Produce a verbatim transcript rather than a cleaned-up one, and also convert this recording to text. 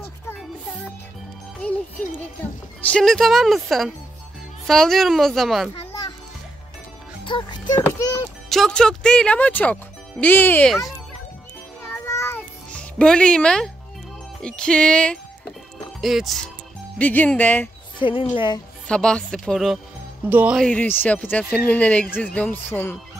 Şimdi tamam mısın? Sallıyorum o zaman. Çok çok değil. Çok çok değil ama çok. Bir. Böyleyim mi? İki. Üç. Bir gün de seninle sabah sporu, doğa yürüyüşü yapacağız. Seninle nereye gideceğiz biliyor musun?